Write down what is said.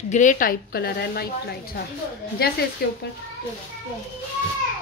Grey type colour है, light light सा, जैसे इसके ऊपर।